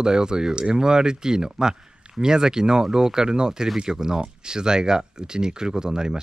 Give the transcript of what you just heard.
だよという MRT の、まあ、宮崎のローカルのテレビ局の取材がうちに来ることになりました。